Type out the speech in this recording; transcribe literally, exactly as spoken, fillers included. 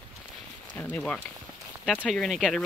And let me walk. That's how you're gonna get a